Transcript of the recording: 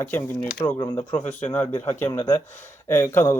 Hakem Günlüğü programında profesyonel bir hakemle de kanalımızda.